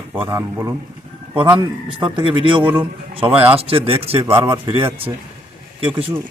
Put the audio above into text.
প্রধান বলুন, প্রধান স্তর থেকে বিডিও বলুন, সবাই আসছে, দেখছে, বারবার ফিরে যাচ্ছে, কেউ কিছু।